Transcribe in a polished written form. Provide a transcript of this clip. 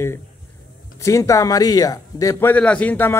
Cinta amarilla. Después de la cinta amarilla.